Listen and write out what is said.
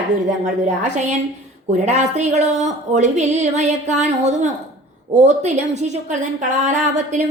ദുരിതങ്ങൾ ദുരാശയൻ. കുരുടാ സ്ത്രീകളോ ഒളിവിൽ മയക്കാൻ ഓത്തിലും ശിശുക്കൾ തൻ കളാലാപത്തിലും.